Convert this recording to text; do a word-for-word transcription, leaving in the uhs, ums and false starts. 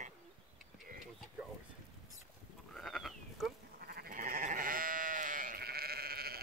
So sieht er aus. Komm.